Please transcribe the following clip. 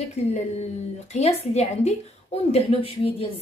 داك القياس اللي عندي، وندهنو بشوية ديال.